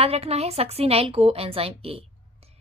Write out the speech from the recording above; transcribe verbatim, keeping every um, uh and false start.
याद रखना है succinyl coenzyme A.